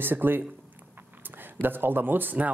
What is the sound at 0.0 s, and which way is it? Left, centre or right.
Speech, right.